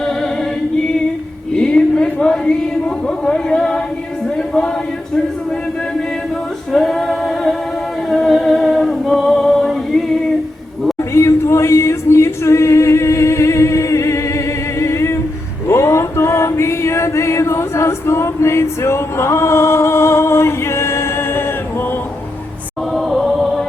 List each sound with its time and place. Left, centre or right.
1.5 s a sound: centre
6.7 s singing: centre
8.1 s music: centre
11.1 s singing: left
15.6 s chant: left
23.0 s music: centre